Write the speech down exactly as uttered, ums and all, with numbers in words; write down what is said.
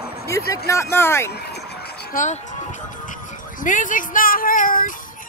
Music not mine. Huh? Music's not hers.